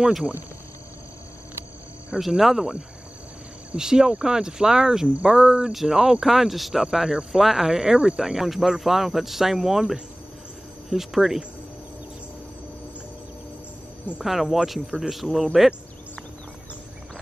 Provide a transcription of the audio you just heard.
Orange one. There's another one. You see all kinds of flowers and birds and all kinds of stuff out here. Fly, everything. Orange butterfly, I don't know if that's the same one, but he's pretty. We'll kind of watch him for just a little bit.